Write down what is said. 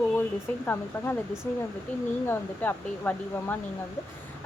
ஒவ்வொரு டிசைன் காமிப்பாங்க. அந்த டிசைன் வந்துட்டு நீங்கள் வந்துட்டு அப்படியே வடிவமாக நீங்கள் வந்து.